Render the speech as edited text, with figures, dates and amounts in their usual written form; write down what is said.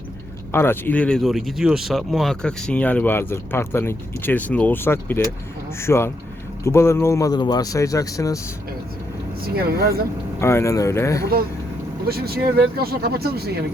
Araç ileriye doğru gidiyorsa muhakkak sinyal vardır. Parkların içerisinde olsak bile şu an dubaların olmadığını varsayacaksınız. Evet. Sinyalimi verdim. Aynen öyle. Burada şimdi sinyali verdikten sonra kapatacağız mı sinyali?